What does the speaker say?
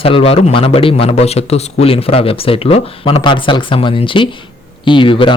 వారు మనబడి మన భవిష్యత్తు స్కూల్ ఇన్ఫ్రా వెబ్సైట్లో మన పాఠశాలకు సంబంధించి ఈ వివరాలు.